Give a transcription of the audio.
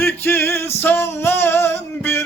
İki sallan bir.